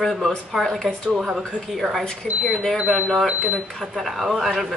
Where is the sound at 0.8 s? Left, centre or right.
Right.